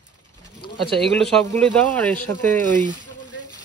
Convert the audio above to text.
আচ্ছা, এগুলো সবগুলোই দাও, আর এর সাথে ওই।